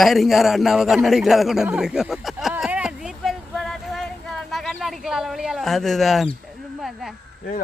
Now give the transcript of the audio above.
வயரிங்கார அண்ணாவை கண்ணாடிக்கலால கொண்டு வந்திருக்கோம். அதுதான்.